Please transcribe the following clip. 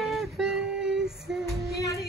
Faces.